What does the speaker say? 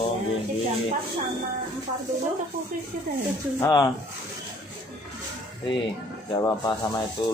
Nggih. 34 sama 40 7. Heeh. Nih, tidak apa-apa sama itu.